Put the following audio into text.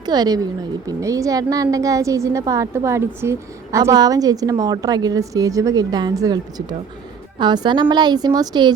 വരെ വീണു. പിന്നെ ഈ ചേട്ടനാണെങ്കിൽ ആ ചേച്ചീന്റെ പാട്ട് പാടിച്ച് ആ പാവം ചേച്ചീന്റെ മോട്ടറാക്കിയിട്ട് സ്റ്റേജിൽ കയറ്റി ഡാൻസ് കളിപ്പിച്ചിട്ടോ. അവസാനം നമ്മൾ ഐസിമോ സ്റ്റേജ്.